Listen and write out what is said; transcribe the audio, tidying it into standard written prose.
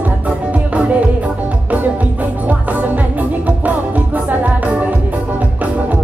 La bien déroulé, mé dopi dé troi semèn, mi konpran pi kosa la arivé.